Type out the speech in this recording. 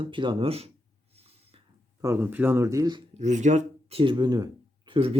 Planör. Pardon, planör değil. Rüzgar türbünü. Türbin.